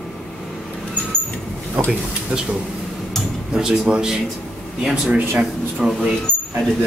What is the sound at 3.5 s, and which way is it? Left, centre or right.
Speech, centre.